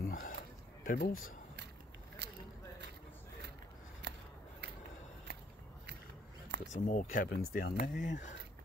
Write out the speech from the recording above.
Pebbles. Got some more cabins down there.